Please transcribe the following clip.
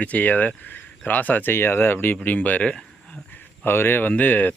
செய்யாத, கிராஸாக செய்யாத அப்படி இப்படிம்பார். அவரே வந்து.